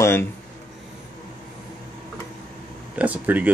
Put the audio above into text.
That's a pretty good.